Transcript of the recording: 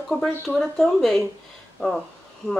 Cobertura também, ó.